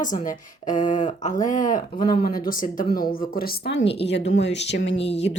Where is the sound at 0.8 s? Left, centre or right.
Left.